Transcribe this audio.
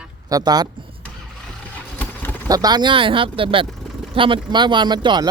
สตาร์ทง่ายครับ แต่แบตถ้ามันเมื่อวานมันจอดแล้ว